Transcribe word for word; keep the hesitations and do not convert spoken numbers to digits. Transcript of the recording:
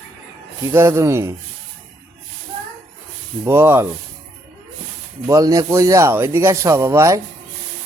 কি করো তুমি? বল বল নিয়ে কই যাও? এদিকে আসো বাবাই।